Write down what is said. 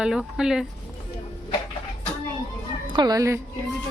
Hello, അല്ലേ? കൊള്ളാല്ലേ?